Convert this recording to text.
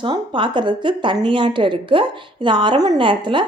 பார்க்குறதுக்கு தண்ணியாட்டம் இருக்குது. இது அரை மணி நேரத்தில்.